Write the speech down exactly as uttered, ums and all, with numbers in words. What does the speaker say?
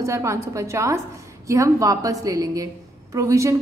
हज़ार पाँच सौ पचास ये हम वापस ले लेंगे। प्रोविजन।